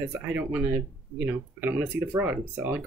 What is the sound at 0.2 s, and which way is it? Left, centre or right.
Speech, right.